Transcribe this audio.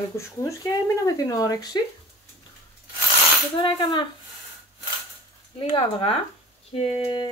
Κουσκούς και έμεινα με την όρεξη. Και τώρα έκανα λίγα αυγά και.